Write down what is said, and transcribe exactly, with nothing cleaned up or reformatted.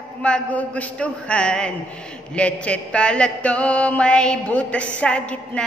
Magugustuhan. Leche pala to, may butas sa gitna.